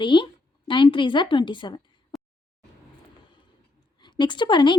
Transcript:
3, 9 3 are 27. Next பாருங்கள்.